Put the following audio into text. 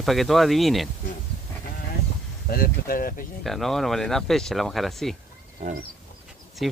Para que todos adivinen. No, no vale nada fecha, la vamos a dejar así. Sin.